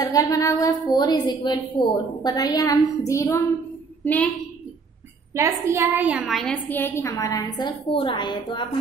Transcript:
Circle बना हुआ है 4 is equal 4। बताइए हम 0 में प्लस किया है या माइनस किया है कि हमारा आंसर 4 आया है। तो आप।